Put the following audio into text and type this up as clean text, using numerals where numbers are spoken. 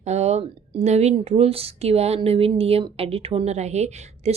नवीन rules किंवा नवीन नियम added होणार आहे ते.